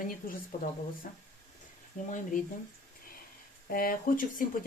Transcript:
Мені дуже сподобалося. І моїм рідним. Хочу всім подякувати.